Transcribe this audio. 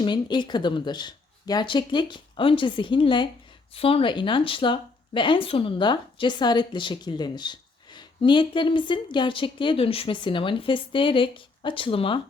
İlk adımıdır. Gerçeklik önce zihinle, sonra inançla ve en sonunda cesaretle şekillenir. Niyetlerimizin gerçekliğe dönüşmesini manifestleyerek açılıma